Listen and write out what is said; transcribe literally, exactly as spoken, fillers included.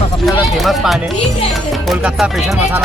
सबसे ज़्यादा फेमस पान है, कोलकाता स्पेशल मसाला।